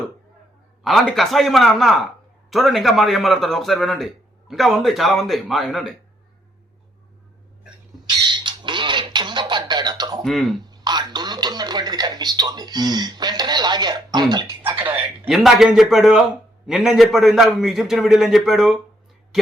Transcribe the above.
అలాంటి కసాయి మన అన్న చూడండి, ఇంకా మన ఏం మాట్లాడతాడు ఒకసారి వినండి. ఇంకా ఉంది, చాలా ఉంది, మా వినండి. వెహికల్ కింద పడ్డాడు అతను. ఆ డొల్లుతున్నటువంటిది కనిపిస్తోంది. వెంటనే లాగారు అవతలకి. అక్కడ ఇందాకేం చెప్పాడు, నిన్నేం చెప్పాడు, ఇందాక మీకు చూపించిన వీడియోలో ఏం చెప్పాడు?